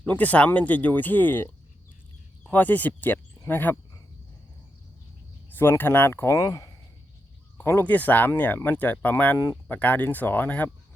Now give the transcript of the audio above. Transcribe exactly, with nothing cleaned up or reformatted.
ลูกที่สามมันจะอยู่ที่ ข้อที่ สิบเจ็ด นะครับ ส่วนขนาดของ ของลูกที่สามเนี่ยมันจะประมาณปากกาดินสอนะครับ